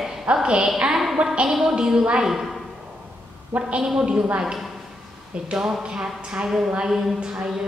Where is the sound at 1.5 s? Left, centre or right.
Centre.